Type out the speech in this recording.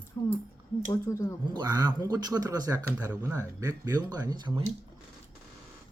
홍고추도 넣고. 홍고추가 들어가서 약간 다르구나. 매운 거 아니, 장모님?